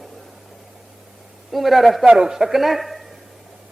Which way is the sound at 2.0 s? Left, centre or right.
Centre.